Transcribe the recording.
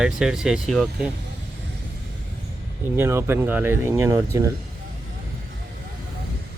Right side chassis okay. Engine open కాలేదు, engine original.